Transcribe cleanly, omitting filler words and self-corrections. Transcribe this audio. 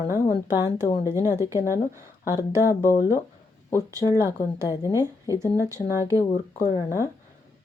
ಒಂದು ಪ್ಯಾನ್ ತೊಗೊಂಡಿದ್ದೀನಿ. ಅದಕ್ಕೆ ನಾನು ಅರ್ಧ ಬೌಲು ಹುಚ್ಚೆಳ್ಳು ಹಾಕ್ಕೊತಾ ಇದ್ದೀನಿ. ಇದನ್ನು ಚೆನ್ನಾಗಿ ಹುರ್ಕೊಳ್ಳೋಣ.